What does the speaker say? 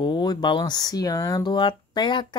Foi balanceando até a